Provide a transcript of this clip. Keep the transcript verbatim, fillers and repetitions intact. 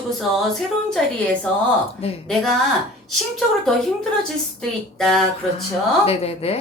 그래서 새로운 자리에서 네. 내가 심적으로 더 힘들어질 수도 있다. 그렇죠? 네네네.